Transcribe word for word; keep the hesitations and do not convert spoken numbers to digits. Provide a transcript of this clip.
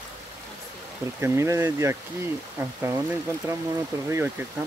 Porque mire desde aquí hasta donde encontramos otro río, hay que caminar.